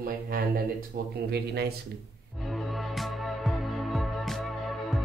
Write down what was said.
My hand, and it's working very nicely.